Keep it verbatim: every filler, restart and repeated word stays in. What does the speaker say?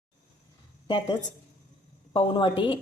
त्यातच पाऊण वाटी.